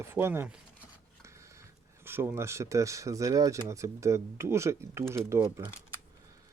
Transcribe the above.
Телефони. Якщо вона ще теж заряджена, це буде дуже і дуже добре.